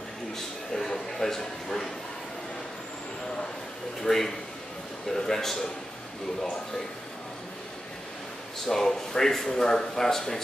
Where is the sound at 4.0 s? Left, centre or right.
Centre.